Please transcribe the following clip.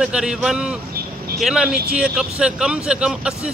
करीबन कहना नहीं चाहिए, कम से कम 80।